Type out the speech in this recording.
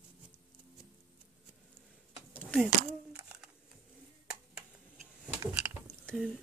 There. Then.